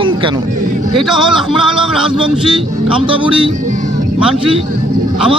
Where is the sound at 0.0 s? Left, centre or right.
Centre.